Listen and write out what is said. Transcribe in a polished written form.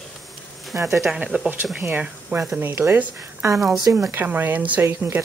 Now they're down at the bottom here where the needle is, and I'll zoom the camera in so you can get